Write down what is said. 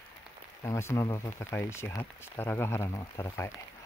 長篠の戦い、設楽原の戦い。